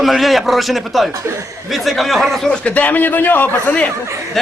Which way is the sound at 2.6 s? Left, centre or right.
Left.